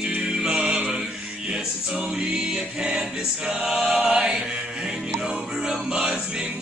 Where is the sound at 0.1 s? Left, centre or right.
Centre.